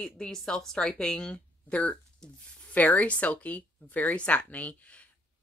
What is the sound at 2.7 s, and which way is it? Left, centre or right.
Speech, left.